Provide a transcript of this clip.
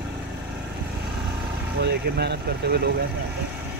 वो देखिए मेहनत करते हुए लोग ऐसे आते हैं।